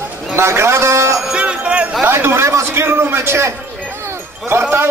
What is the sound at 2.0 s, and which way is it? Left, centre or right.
Speech, right.